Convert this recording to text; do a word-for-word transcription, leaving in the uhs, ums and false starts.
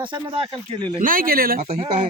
दाखल केलेलं आहे. नाही केलेलं. आता ही काय?